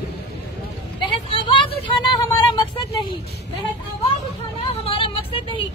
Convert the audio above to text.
महज आवाज उठाना हमारा मकसद नहीं, महज आवाज उठाना हमारा मकसद नहीं।